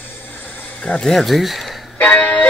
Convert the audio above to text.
God damn, dude.